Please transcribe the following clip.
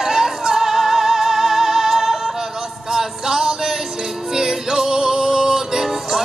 Розказали жінці люди.